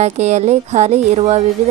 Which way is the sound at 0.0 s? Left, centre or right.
Centre.